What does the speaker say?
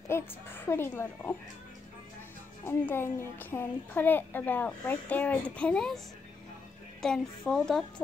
It's pretty little. And then you can put it about right there where the pin is. Then fold up.